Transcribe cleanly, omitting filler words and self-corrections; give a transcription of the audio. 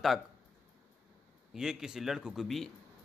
तक ये किसी लड़के को भी।